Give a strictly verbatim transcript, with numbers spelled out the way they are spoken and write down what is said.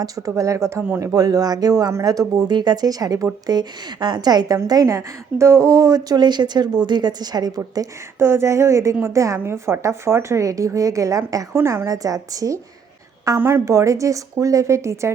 ছোটোবেলার কথা মনে পড়লো। আগেও আমরা তো বৌদির কাছেই শাড়ি পরতে চাইতাম, তাই না? তো ও চলে এসেছে ওর বৌদির কাছে শাড়ি পরতে। তো যাই হোক, এদিক মধ্যে আমিও ফটাফট রেডি হয়ে গেলাম। এখন আমরা যাচ্ছি আমার বরের যে স্কুল লাইফের টিচার।